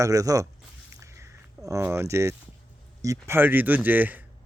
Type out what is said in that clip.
그래서 이제 이파리도 이제.